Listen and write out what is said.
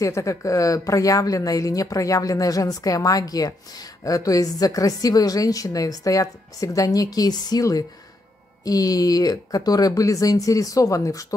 Это как проявленная или непроявленная женская магия. То есть за красивой женщиной стоят всегда некие силы, и которые были заинтересованы в